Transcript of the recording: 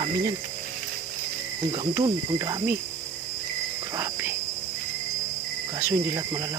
Dami niyan. Hanggang dun, ang dami. Grabe. Kaso hindi lahat malalaki.